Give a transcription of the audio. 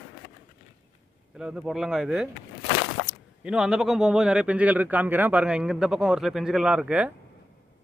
இதில் வந்து புடலங்காய் இது. இன்னும் அந்த பக்கம் போகும்போது நிறைய பிஞ்சுகள் இருக்குது, காமிக்கிறேன் பாருங்கள். இங்கே இந்த பக்கம் ஒரு சில பிஞ்சுகள்லாம் இருக்குது.